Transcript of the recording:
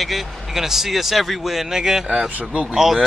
Nigga. You're gonna see us everywhere, nigga. Absolutely, All man.